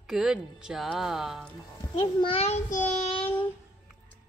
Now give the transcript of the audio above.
Good job. It's my thing.